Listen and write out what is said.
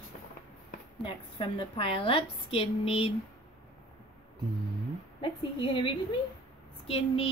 Next from the pile up, Skinny D. Lexi, you gonna read with me? Skinny.